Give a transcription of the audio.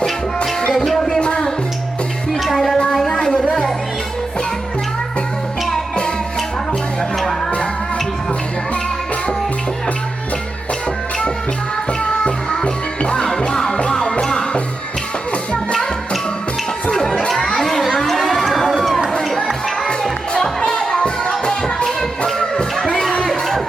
อย่ายั่วพี่มาก พี่ใจละลายง่ายอยู่ด้วย รับรางวัลจากพี่ชายด้วย ว้าวว้าวว้าวว้าว นี่มา ไปเลย